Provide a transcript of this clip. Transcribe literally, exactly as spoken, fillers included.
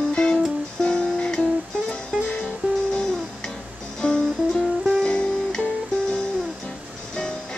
(no speech)